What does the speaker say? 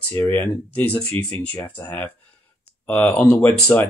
And there's a few things you have to have. On the website.